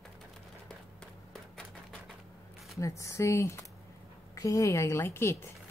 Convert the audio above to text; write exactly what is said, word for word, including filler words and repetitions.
Let's see. Okay, I like it.